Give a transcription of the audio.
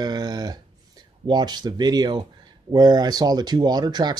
Watch the video where I saw the two Ottertrack